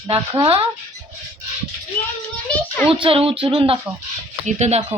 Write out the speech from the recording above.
दाखव. उचल, उचलून दाखव. इथं दाखव.